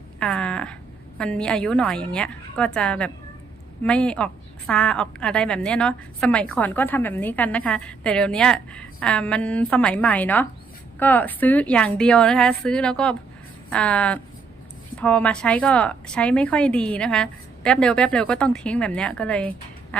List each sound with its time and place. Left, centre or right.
0.2 s a woman's voice: centre